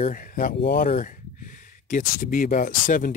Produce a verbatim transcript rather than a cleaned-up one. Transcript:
That water gets to be about seventy.